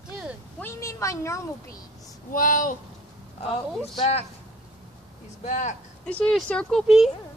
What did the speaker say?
Dude, what do you mean by normal bees? Well, oh, he's back. He's back. Is there a circle bee?